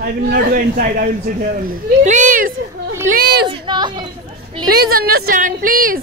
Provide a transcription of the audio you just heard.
I will not go inside. I will sit here only. Please, please, please understand, please.